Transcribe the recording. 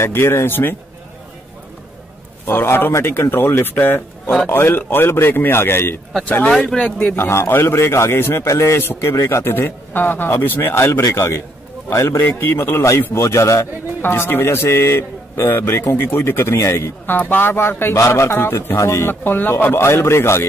Gear है इसमें और automatic control lift है और ऑयल ब्रेक में आ गया ये। अच्छा, पहले ऑयल ब्रेक दे दिया। हाँ, ऑयल ब्रेक आ गए इसमें। पहले सुक्के ब्रेक आते थे, अब इसमें ऑयल ब्रेक आ गए। ऑयल ब्रेक की मतलब लाइफ बहुत ज्यादा है, जिसकी वजह से ब्रेकों की कोई दिक्कत नहीं आएगी। हाँ, बार बार कई बार बार खुलते थे। हाँ जी, तो अब ऑयल ब्रेक आ गए।